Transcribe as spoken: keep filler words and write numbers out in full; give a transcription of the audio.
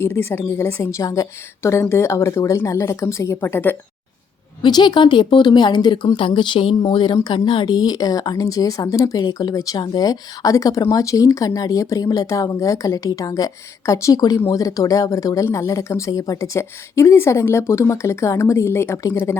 இறுதி சடங்குகளை செஞ்சாங்க. தொடர்ந்து அவரது உடல் நல்லடக்கம் செய்யப்பட்டது. விஜயகாந்த் எப்போதுமே அணிந்திருக்கும் தங்க செயின், மோதிரம், கண்ணாடி அணிஞ்சு சந்தன பேழைக்குள் வச்சாங்க. அதுக்கப்புறமா செயின் கண்ணாடியை பிரேமலதா அவங்க கழட்டிட்டாங்க. கட்சி கொடி மோதிரத்தோட அவரது உடல் நல்லடக்கம் செய்யப்பட்டுச்சு. இறுதி சடங்குல பொதுமக்களுக்கு அனுமதி இல்லை அப்படிங்கிறதுனால.